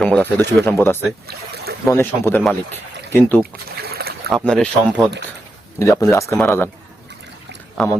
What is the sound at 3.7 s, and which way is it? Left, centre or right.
Boat, right.